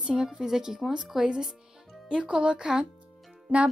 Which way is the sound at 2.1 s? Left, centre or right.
Right.